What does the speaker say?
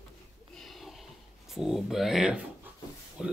Full bath.